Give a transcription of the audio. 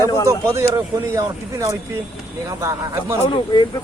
డబ్బులతో 10 20 కొని ఏమైనా టిఫిన్ ఏమైనా ఇప్పి నీకంత అభిమానం.